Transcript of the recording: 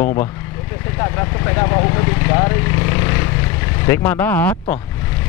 Bomba. Eu pensei que a graça eu pegava a roupa do cara e... Tem que mandar a arte, pô.